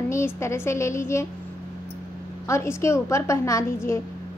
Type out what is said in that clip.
इस तरह से ले लीजिए और इसके ऊपर पहना दीजिए।